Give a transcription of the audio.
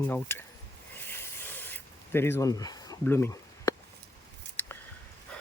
Out. There is one blooming.